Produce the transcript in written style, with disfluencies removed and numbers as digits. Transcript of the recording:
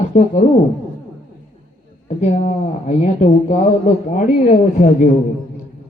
નાસ્તો કરું. એટલે અહીંયા તો ઉકાળો પાણી રહ્યો છે હજુ.